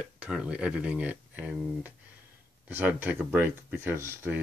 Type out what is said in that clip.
Currently editing it and decided to take a break because the